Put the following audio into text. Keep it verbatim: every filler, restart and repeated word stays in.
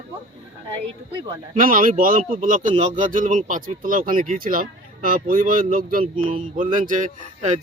আহ, এইটুকুই বলার। ম্যাম, আমি বহরমপুর ব্লকের নগরাজল এবং পাঁচপিরতলা ওখানে গিয়েছিলাম। আহ, পরিবারের লোকজন উম, বললেন যে আহ,